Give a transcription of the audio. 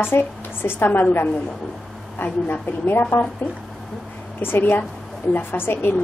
Se está madurando el óvulo. Hay una primera parte que sería la fase en